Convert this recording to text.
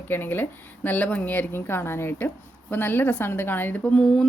ആണെങ്കിൽ നല്ല ഭംഗിയായിരിക്കും കാണാനായിട്ട്. അപ്പോൾ നല്ല രസമാണ് ഇത് കാണാൻ. ഇതിപ്പോൾ 3